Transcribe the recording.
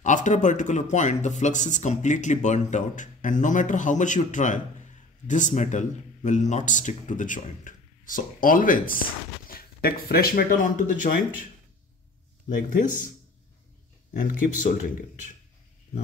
After a particular point, the flux is completely burnt out, and no matter how much you try, this metal will not stick to the joint. So always take fresh metal onto the joint like this and keep soldering it. Now